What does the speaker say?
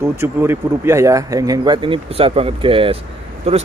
Rp70.000 ya. Heng Heng White ini besar banget guys. Terus